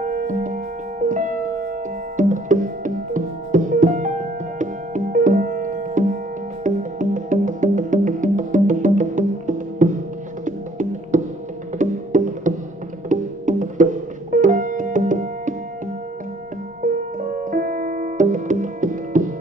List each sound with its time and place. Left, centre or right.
0.0 s music: right
16.8 s music: right